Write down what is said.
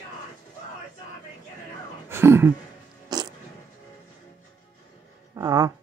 Ah.